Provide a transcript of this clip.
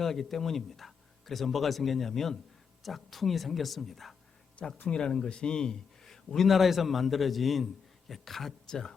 하기 때문입니다. 그래서 뭐가 생겼냐면 짝퉁이 생겼습니다. 짝퉁이라는 것이 우리나라에서 만들어진 가짜.